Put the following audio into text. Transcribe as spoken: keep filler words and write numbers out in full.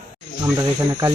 আমরা এখানে কালী।